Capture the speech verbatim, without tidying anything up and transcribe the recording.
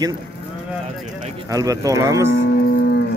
Albatta olamiz.